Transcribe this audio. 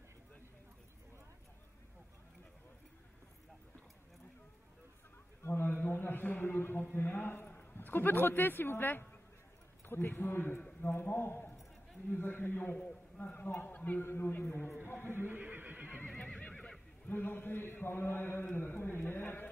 Voilà, nous remercions le lot 31. Est-ce qu'on peut trotter, s'il vous plaît? Trotter. Normand. Et nous accueillons maintenant le lot numéro 32, présenté par l'ARL de la Couvrière.